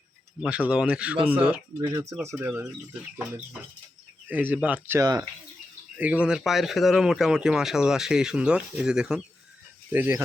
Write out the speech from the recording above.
মাশাআল্লাহ অনেক সুন্দর। রেডি হচ্ছে, বাচ্চা দেওয়া যাবে। এই যে বাচ্চা, এগুলোর পায়ের ফেদারও মোটামুটি মাশাআল্লাহ সেই সুন্দর। এই যে দেখুন, এই যে।